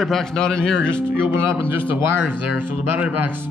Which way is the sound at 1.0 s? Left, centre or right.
Right.